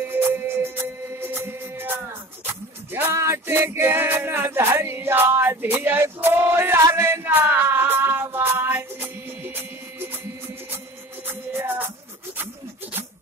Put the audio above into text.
क्या टिके न धरिया धिया को यार ना।